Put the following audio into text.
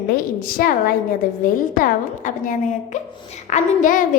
ഇൻഷാ അള്ളാ ഇനി അത് വലുതാവും. അപ്പം ഞാൻ നിങ്ങൾക്ക് അതിന്റെ